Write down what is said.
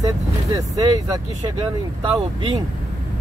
116, aqui chegando em Itaobim.